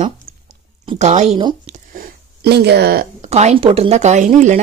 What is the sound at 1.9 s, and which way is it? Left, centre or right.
Speech, right.